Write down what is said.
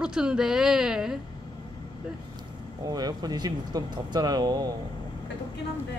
트는데. 에어컨 26도 덥잖아요. 덥긴 한데.